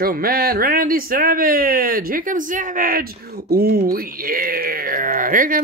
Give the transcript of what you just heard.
Man Randy Savage. Here comes Savage. Ooh, yeah. Here comes